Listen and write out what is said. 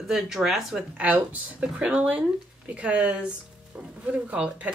The dress without the crinoline because, what do we call it?